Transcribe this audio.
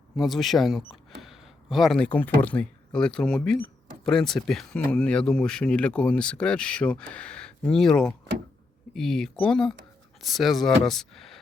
Надзвичайно гарний, комфортний електромобіль. В принципі, ну, я думаю, що ні для кого не секрет, що Ніро і Кона — це зараз.